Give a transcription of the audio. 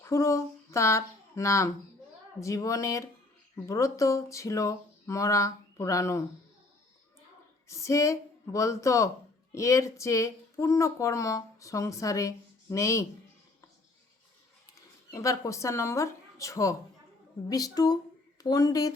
খুড়ো তার নাম। জীবনের ব্রত ছিল মরা পুরানো। সে বলতো, এর চেয়ে পুণ্যকর্ম সংসারে নেই। এবার কোশ্চেন নম্বর 6, বিষ্টু পণ্ডিত।